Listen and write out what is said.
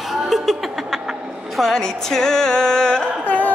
22.